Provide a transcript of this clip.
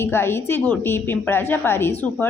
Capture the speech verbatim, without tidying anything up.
गाईची गोटी पिंपळाच्या पारी सुफळ.